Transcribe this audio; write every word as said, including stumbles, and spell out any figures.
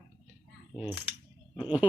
อืม